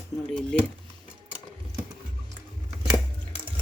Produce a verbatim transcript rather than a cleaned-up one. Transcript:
ನೋಡಿ ಇಲ್ಲಿ.